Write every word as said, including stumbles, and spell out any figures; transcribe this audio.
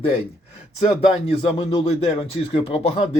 День. Це дані за минулий день російської пропаганди.